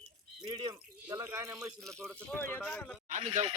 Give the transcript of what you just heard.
Medium. त्याला काय नाही, मशीनला थोडंसं पेट्रोल टाकायचं. आम्ही जाऊ.